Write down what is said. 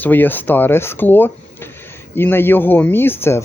Своє старе скло і на його місце.